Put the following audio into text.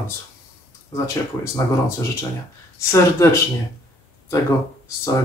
Za ciepło jest na gorące życzenia. Serdecznie tego z całego.